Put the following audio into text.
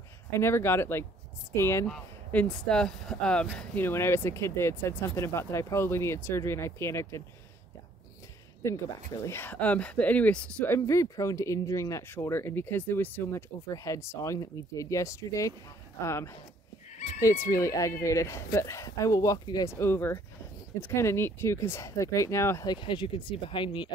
I never got it like scanned and stuff. You know, when I was a kid, they had said something about that I probably needed surgery, and I panicked and yeah, didn't go back really. But anyways, so I'm very prone to injuring that shoulder, and because there was so much overhead sawing that we did yesterday, it's really aggravated. But I will walk you guys over. It's kind of neat too, because like right now, like as you can see behind me,